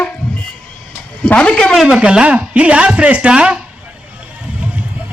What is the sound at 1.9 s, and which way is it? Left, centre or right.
Speech, right.